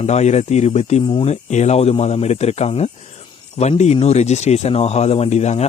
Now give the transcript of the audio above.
2023 7வது மாதம் எடுத்திருக்காங்க. வண்டி இன்னும் ரெஜிஸ்ட்ரேஷன் ஆகாத வண்டி தாங்க.